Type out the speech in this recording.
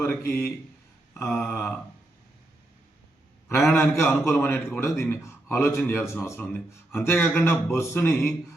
వారికి ప్రయాణానికి అనుకూలమనేది కూడా దీన్ని ఆలోచన చేయాల్సిన అవసరం ఉంది. అంతేకాకుండా బస్సుని